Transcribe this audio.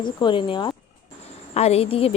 করে নেওয়া। আর এইদিকে।